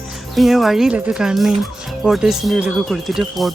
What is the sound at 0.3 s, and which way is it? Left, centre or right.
Speech, centre.